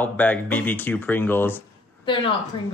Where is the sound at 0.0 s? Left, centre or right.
Centre.